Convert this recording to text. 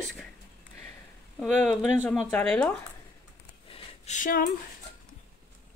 Brânză mozzarella și am